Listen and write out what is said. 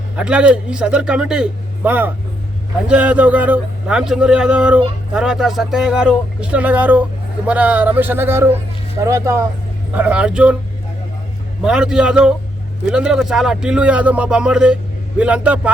అట్లాగే ఈ సదర్ కమిటీ మా అంజయ్య యాదవ్ గారు, రామచంద్ర యాదవ్ గారు, తర్వాత సత్తయ్య గారు, కృష్ణన్న గారు, మన రమేష్ అన్న గారు, తర్వాత అర్జున్, మారుతి యాదవ్, వీళ్ళందరూ ఒక చాలా టిల్లు యాదవ్ మా బొమ్మడిది, వీళ్ళంతా.